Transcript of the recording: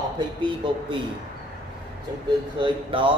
22បូក2 អញ្ចឹងគឺឃើញដក។